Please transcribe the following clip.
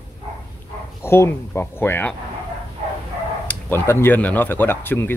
Khôn và khỏe. Còn tất nhiên là nó phải có đặc trưng cái.